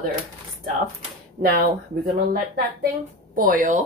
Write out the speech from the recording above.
Other stuff. Now we're gonna let that thing boil.